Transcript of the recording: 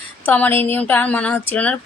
তো আমার এই নিয়মটা আর মানা হচ্ছিলো না।